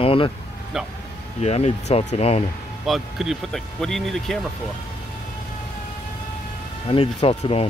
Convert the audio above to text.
Owner? No. Yeah, I need to talk to the owner. Well, could you put the, what do you need the camera for? I need to talk to the owner.